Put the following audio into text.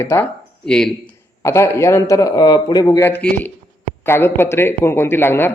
घेता येईल. आता यानंतर पुढे बघूयात की कागदपत्रे कोणकोणती लागणार.